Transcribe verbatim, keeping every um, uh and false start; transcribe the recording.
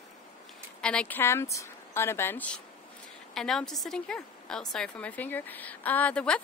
And I camped on a bench, and now I'm just sitting here. Oh, sorry for my finger. Uh, the weather.